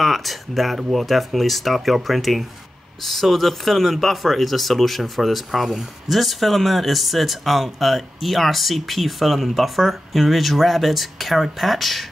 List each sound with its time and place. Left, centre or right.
0.0 s speech: centre